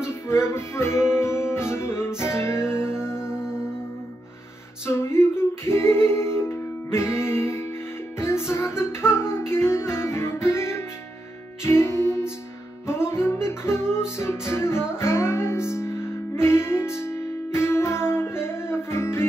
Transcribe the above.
Are forever frozen still. So you can keep me inside the pocket of your ripped jeans, holding me closer till our eyes meet. You won't ever be.